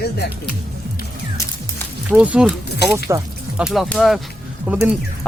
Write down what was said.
প্রচুর অবস্থা। আসলে আপনারা কোনোদিন।